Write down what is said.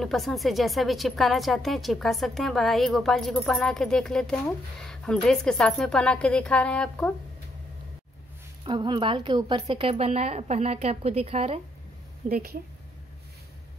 पसंद से जैसा भी चिपकाना चाहते हैं चिपका सकते हैं। आइए गोपाल जी को पहना के देख लेते हैं। हम ड्रेस के साथ में पहना के दिखा रहे हैं आपको। अब हम बाल के ऊपर से कैप पहना के आपको दिखा रहे हैं, देखिए।